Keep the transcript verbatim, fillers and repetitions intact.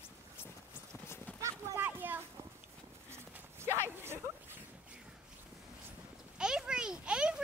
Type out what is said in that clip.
Got, got you. Got you. Avery, Avery.